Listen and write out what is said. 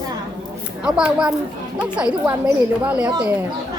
เอาบางวันต้องใส่ทุกวันไหมนี่หรือว่าแล้วแต่